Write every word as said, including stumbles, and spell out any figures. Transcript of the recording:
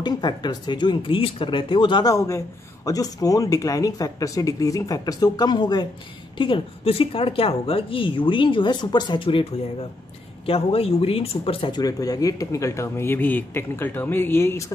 Factors थे जो increase कर रहे थे वो ज़्यादा हो गए, और जो stone declining factors थे, डिक्रीजिंग फैक्टर्स थे, वो कम हो गए, ठीक है ना। तो इसके कारण क्या होगा कि यूरिन जो है सुपर सैचुरेट हो जाएगा। क्या होगा, urine super saturate हो जाएगा। ये टेक्निकल टर्म है, ये भी एक टेक्निकल टर्म है, ये इसका।